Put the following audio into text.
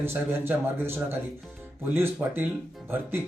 साहेब यांच्या मार्गदर्शनाखाली पोलीस पाटील भरती.